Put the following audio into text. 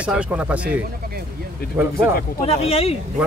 Message qu'on a passé. Et voilà. On n'a rien eu. Voilà.